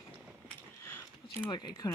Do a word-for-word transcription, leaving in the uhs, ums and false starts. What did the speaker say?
It seems like I couldn't.